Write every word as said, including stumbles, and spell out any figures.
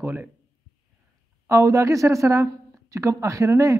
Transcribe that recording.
کولی. او د هغې سره سره چې کوم اخرنی.